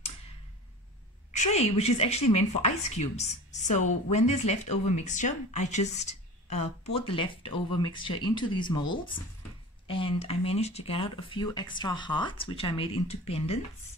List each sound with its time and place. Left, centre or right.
1.3 s speech: centre